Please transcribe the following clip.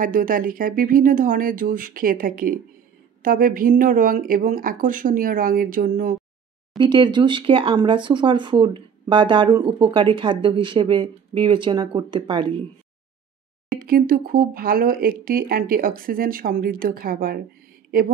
খাদ্য তালিকায় বিভিন্ন ধরনের জুস খেয়ে থাকি, তবে ভিন্ন রং এবং আকর্ষণীয় রঙের জন্য বিটের জুসকে আমরা সুপারফুড বা দারুণ উপকারী খাদ্য হিসেবে বিবেচনা করতে পারি। বিট কিন্তু খুব ভালো একটি অ্যান্টিঅক্সিডেন্ট সমৃদ্ধ খাবার এবং।